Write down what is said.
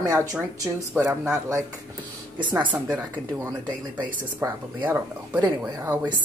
I mean, I drink juice, but I'm not like, it's not something that I can do on a daily basis probably. I don't know. But anyway, I always